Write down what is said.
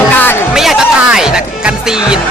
กันไม่อยากจะถ่ายแต่กันซีน